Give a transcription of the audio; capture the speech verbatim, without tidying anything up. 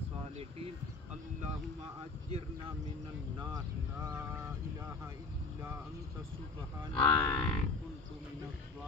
सालिहीन। अल्लाहुम्मा अजिरना मिनन नार। ला इलाहा इल्ला अंत सुब्हानका इन्नी कुंतु मिनज़।